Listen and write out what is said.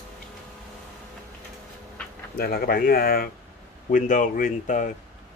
Đây là cái bản Windows Printer.